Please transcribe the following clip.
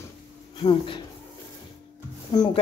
هاك. لمو.